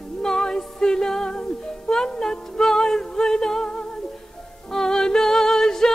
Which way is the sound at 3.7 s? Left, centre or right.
Left.